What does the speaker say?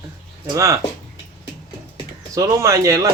ஏம்மா சொல்லுமா, இங்கே எல்லாம்.